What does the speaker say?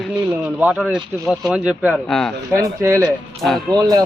నీళ్ళు వాటర్ ఎత్తి వస్తామని చెప్పారు, కానీ చేయలే. గోన్లు.